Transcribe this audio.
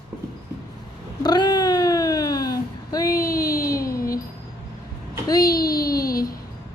บรึ้งเฮ้ย เฮ้ย